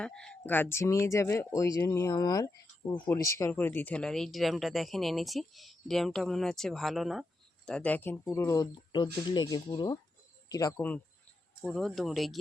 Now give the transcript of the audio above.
গাছ ঝিমিয়ে যাবে, ওই জন্যই আমার পুরো পরিষ্কার করে দিতে হলো। আর এই ড্রামটা দেখেন এনেছি, ড্রামটা মনে হচ্ছে ভালো না, তা দেখেন পুরো রোদ্দুর লেগে পুরো কীরকম পুরো দুমড়ে গিয়ে।